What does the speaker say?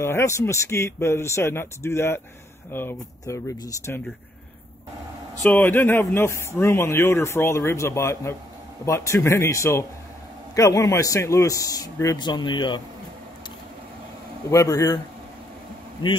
I have some mesquite, but I decided not to do that with the ribs as tender. So I didn't have enough room on the Yoder for all the ribs I bought, and I bought too many, so I got one of my St. Louis ribs on the Weber here. I'm